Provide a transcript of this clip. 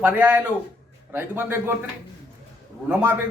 పర్యాయాలు రైతు బంధు ఎగ్గొడుతుంది, రుణమాఫీ.